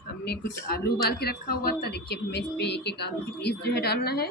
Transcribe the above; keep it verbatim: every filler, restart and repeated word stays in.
हमने कुछ आलू उबाल के रखा हुआ था। देखिए अब हमें इस पर एक एक आलू की पीस जो है डालना है।